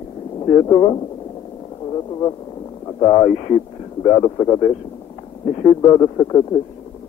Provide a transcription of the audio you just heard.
תהיה טובה, עבודה טובה. אתה אישית בעד הפסקת אש? אישית בעד הפסקת אש.